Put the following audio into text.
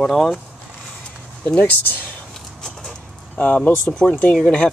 On. The next most important thing you're going to have